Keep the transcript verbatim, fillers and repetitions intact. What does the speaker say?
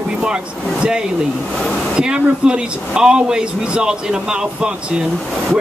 Remarks daily. Camera footage always results in a malfunction.